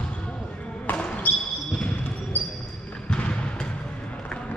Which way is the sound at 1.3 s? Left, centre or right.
Left.